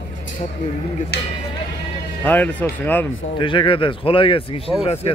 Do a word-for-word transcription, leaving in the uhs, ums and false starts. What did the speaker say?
Satmıyor dedim, getir. Hayırlısı olsun abim. Teşekkür ederiz. Kolay gelsin. İşiniz rast gelsin.